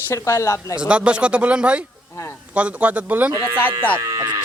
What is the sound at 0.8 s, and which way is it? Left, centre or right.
Speech, centre.